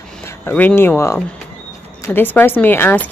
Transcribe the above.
Renewal. This person may ask